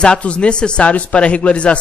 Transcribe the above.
Atos necessários para a regularização.